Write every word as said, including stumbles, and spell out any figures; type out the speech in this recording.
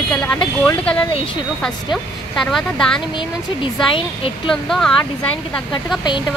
Colour అంటే gold colour వేసిర్రు first, తర్వాత దాని మీద నుంచి డిజైన్ ఎట్లుందో ఆ డిజైన్కి తగ్గట్టుగా పెయింట్.